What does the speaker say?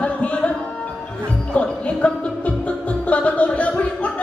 ทันทีครับ กดลิฟต์ครับตึ๊กตึ๊กตึ๊กตึ๊ก เปิดประตูเจอผู้หญิงคน